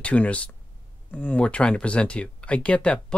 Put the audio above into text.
Tuners were trying to present to you. I get that,